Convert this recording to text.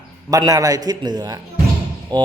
บรรณาลัยทิศเหนือ